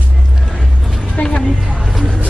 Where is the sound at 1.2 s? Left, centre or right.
Left.